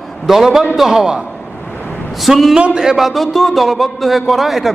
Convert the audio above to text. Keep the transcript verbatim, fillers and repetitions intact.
দলবদ্ধ হওয়া, সুন্নত এবাদতও দলবদ্ধ হয়ে করা, এটা।